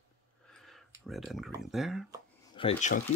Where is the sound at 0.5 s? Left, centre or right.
Centre.